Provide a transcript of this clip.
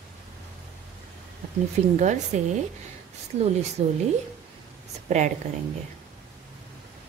अपनी फिंगर से slowly slowly spread करेंगे।